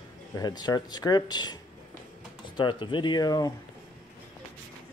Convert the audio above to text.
Go ahead and start the script, start the video.